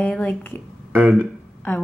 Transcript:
And I